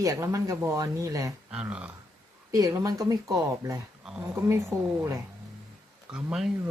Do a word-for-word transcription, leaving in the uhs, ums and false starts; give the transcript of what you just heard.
ปียกแล้วมันกระบอนี่แหละ อ้าวเหรอ เปียกแล้วมันก็ไม่กรอบแหละ อ๋อ มันก็ไม่ฟูแหละ ก็ไม่